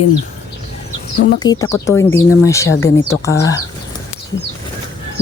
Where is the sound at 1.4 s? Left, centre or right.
Centre.